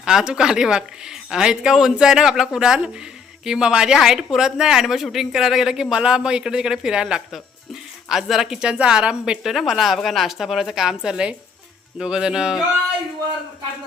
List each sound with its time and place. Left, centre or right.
0.0 s speech: centre
8.1 s speech: centre
8.6 s a woman's voice: right
9.4 s a woman's voice: centre